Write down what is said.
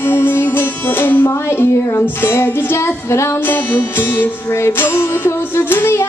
Whisper in my ear, I'm scared to death, but I'll never be afraid. Roller coaster to the